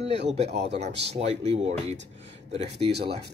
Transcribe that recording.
A little bit odd, and I'm slightly worried that if these are left